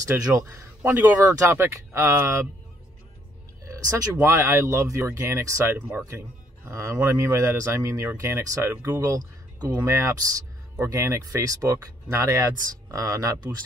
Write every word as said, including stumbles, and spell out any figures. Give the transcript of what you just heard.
Digital. Wanted to go over a topic, uh, essentially why I love the organic side of marketing. Uh, and what I mean by that is I mean the organic side of Google, Google Maps, organic Facebook, not ads, uh, not boosting.